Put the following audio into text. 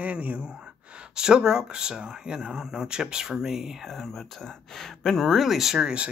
Anywho, still broke, so, you know, no chips for me. But been really seriously